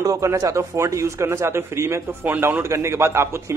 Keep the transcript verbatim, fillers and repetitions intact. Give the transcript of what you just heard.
करना चाहते हो, फॉन्ट यूज करना चाहते हो फ्री में, तो फॉन्ट डाउनलोड करने के बाद आपको थीम।